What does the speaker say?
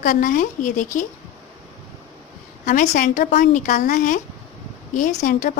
करना है। ये देखिए, हमें सेंटर पॉइंट निकालना है। ये सेंटर।